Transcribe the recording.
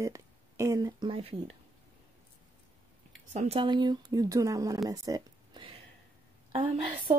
In my feed. So I'm telling you, you do not want to miss it. So